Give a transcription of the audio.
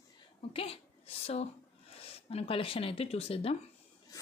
Okay, so మనం collection అయితే చూసేద్దాం.